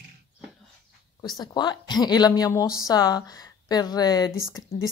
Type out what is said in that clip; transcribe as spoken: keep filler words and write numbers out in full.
Questa qua è la mia mossa per eh,